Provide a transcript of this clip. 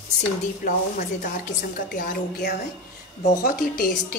सिंधी पुलाव मज़ेदार किस्म का तैयार हो गया है, बहुत ही टेस्टी।